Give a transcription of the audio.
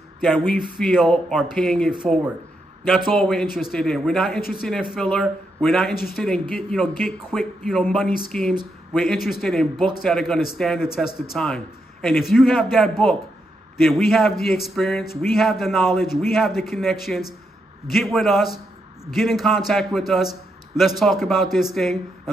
that we feel are paying it forward. That's all we're interested in. We're not interested in filler. We're not interested in get quick, money schemes. We're interested in books that are going to stand the test of time. And if you have that book, then we have the experience, we have the knowledge, we have the connections. Get with us, get in contact with us. Let's talk about this thing.